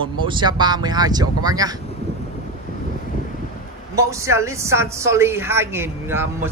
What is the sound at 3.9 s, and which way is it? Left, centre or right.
A woman's voice, centre.